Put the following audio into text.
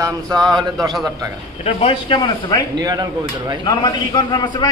দাম চাওয়া হলে 10,000 টাকা। এটার বয়স কেমন আছে ভাই? নিউ অ্যাডাল্ট কবুতর ভাই। নরমালি কি কনফার্ম আছে ভাই?